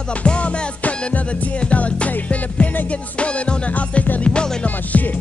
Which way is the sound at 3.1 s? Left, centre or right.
Left.